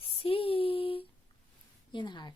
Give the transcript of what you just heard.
C. Yeni harf.